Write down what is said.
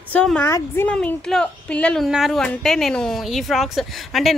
So maximum ఇంట్లో పిల్లలు ఉన్నారు అంటే నేను ఈ ఫ్రాక్స్ అంటే.